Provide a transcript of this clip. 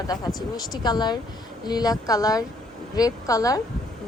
দেখাচ্ছি, মিষ্টি colour, lilac colour, grape colour.